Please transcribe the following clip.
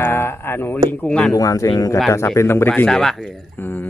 Anu lingkungan. Lingkungan sing gadah sapi teng mriki nggih. Sawah nggih.